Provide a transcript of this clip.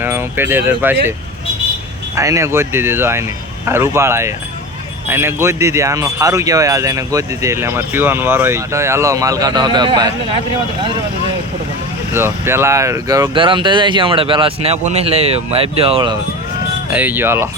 પેડેટર પાસે આને ગોત દીધી. જો આને આ રૂપાળા આને ગોત દીધી. આનું સારું કહેવાય, આજે એને ગોત દીધી એટલે અમારે પીવાનો વારો આવી ગયો. હાલો, માલ કાઢો હવે ભાઈ. જો પેલા ગરમ થઈ જાય છે હમણાં, પેલા સ્નેપો નહીં લઈ આપી દો. હવે આવી ગયો, હાલો.